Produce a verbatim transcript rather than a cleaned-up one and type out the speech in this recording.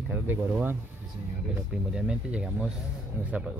Carlos de Guaroa, Sí, señores. Pero primordialmente llegamos, nuestra,